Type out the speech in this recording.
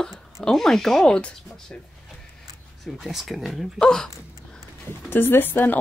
Oh my god. It's massive. There's a desk in there and everything. Oh. Does this then